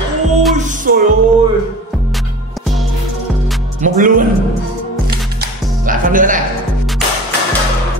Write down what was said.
Ôi trời ơi. Một luôn. Lại phát nữa này.